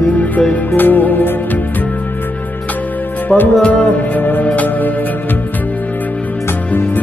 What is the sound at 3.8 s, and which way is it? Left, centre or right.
Music, left.